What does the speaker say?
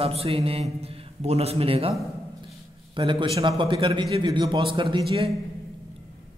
हिसाब से इन्हें बोनस मिलेगा। पहले क्वेश्चन आप कॉपी कर लीजिए, वीडियो पॉज कर दीजिए।